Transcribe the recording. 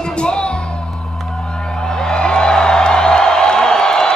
The wall.